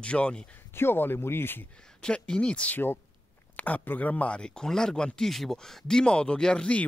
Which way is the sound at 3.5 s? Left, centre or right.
Left.